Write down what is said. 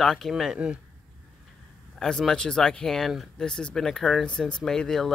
Documenting as much as I can. This has been occurring since May the